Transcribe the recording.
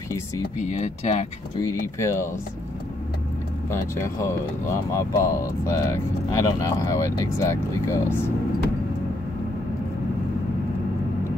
PCP attack, 3D pills, bunch of hoes on my balls. Like, I don't know how it exactly goes.